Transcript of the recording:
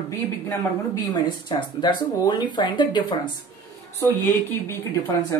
B big number కూడా B minus చేస్తుంది. That's only find the difference. So ఏకి బికి difference.